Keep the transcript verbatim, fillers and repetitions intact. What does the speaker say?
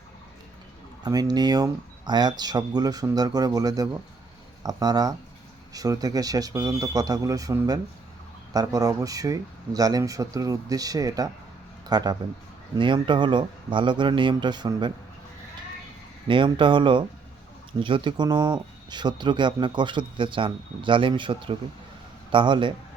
আমি নিয়ম, আয়াত সবগুলো সুন্দর করে বলে দেব, আপনারা শুরু থেকে শেষ পর্যন্ত কথাগুলো শুনবেন, তারপর অবশ্যই জালিম শত্রুর উদ্দেশ্যে এটা খাটাবেন। নিয়মটা হলো, ভালো করে নিয়মটা শুনবেন। নিয়মটা হলো, যদি কোনো শত্রুকে আপনি কষ্ট দিতে চান, জালিম শত্রুকে, তাহলে।